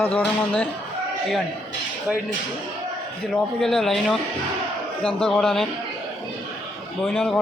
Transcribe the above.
దూరంగా ఉంది. ఇదిగోండి బయట నుంచి ఇది లోపలికి వెళ్ళే లైను. ఇదంతా కూడా భోజనాలు.